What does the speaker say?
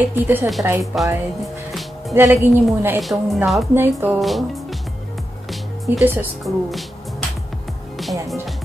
Dito sa tripod, ilalagay niyo muna itong knob na ito dito sa screw. Ayan, dyan.